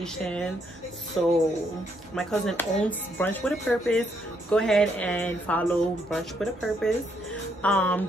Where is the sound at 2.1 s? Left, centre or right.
Centre.